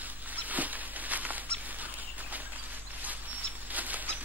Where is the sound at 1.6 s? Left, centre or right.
Right.